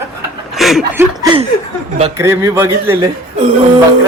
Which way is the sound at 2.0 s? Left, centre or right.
Centre.